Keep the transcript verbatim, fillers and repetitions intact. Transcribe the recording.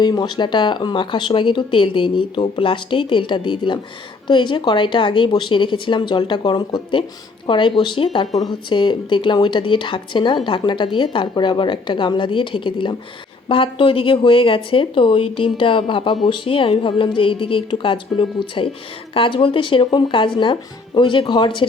ওই মশলাটা মাখার সময় কিন্তু তেল দিইনি, তো লাস্টেই তেলটা দিয়ে দিলাম। তো এই যে কড়াইটা আগেই বসিয়ে রেখেছিলাম জলটা গরম করতে, কড়াই বসিয়ে তারপর হচ্ছে দেখলাম ওইটা দিয়ে ঢাকছে না, ঢাকনাটা দিয়ে তারপরে আবার একটা গামলা দিয়ে ঢেকে দিলাম। ভাত তো ওইদিকে হয়ে গেছে, তো ওই ডিমটা ভাপা বসিয়ে আমি ভাবলাম যে এইদিকে একটু কাজগুলো গুছাই। কাজ বলতে সেরকম কাজ না, ওই যে ঘর ঝেড়ে।